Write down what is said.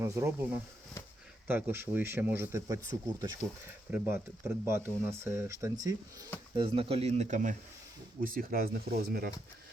Зроблено. Також ви ще можете під цю курточку придбати у нас штанці з наколінниками у всіх різних розмірах.